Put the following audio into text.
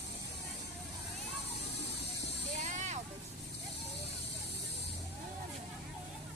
É, Albert.